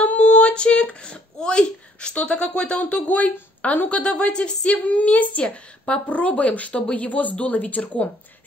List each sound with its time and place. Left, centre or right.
0.0 s a sound: left
2.9 s speech: left
4.0 s speech: centre
4.8 s speech: left